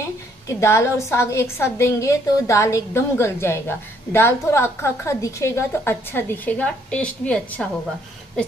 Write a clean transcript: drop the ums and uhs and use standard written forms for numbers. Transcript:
कि दाल और साग एक साथ देंगे तो दाल एकदम गल जाएगा। दाल थोड़ा अक्खा अक्खा दिखेगा तो अच्छा दिखेगा, टेस्ट भी अच्छा होगा। तो।